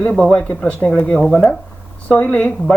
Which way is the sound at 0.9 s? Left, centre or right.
Left.